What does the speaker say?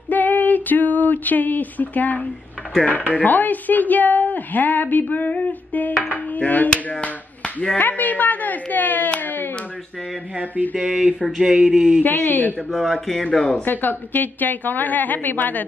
Day to Jessica. Da, da, da. Hoi see you, happy birthday. Da, da, da. Yay. Happy Mother's Day. Happy Mother's Day and happy day for JD. JD. She got to blow out candles. Con nói Happy Mother's.